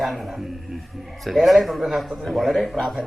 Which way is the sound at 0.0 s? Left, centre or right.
Centre.